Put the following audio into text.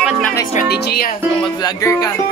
Dapat na kay strategy kung mag-vlogger ka.